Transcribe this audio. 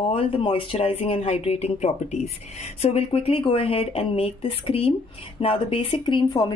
All the moisturizing and hydrating properties. So we'll quickly go ahead and make this cream. Now the basic cream formula.